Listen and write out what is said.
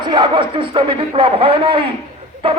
August ইসলামী বিপ্লব হয় নাই। তবে।